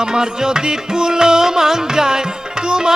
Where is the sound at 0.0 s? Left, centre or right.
Right.